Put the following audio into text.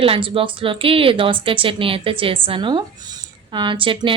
Lunch బాక్స్లోకి దోసకాయ చట్నీ అయితే చేశాను. చట్నీ.